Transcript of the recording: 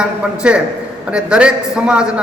પણ છે અને દરેક સમાજના.